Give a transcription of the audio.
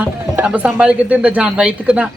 நம்ம சம்பாதிக்கிறது இந்த ஜான் வயிற்றுக்கு தான்.